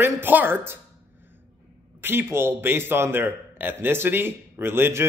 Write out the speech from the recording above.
In part, people based on their ethnicity, religion,